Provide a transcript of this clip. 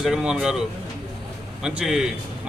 జగన్మోహన్ గారు మంచి.